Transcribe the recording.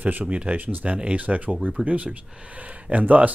Mutations than asexual reproducers. And thus,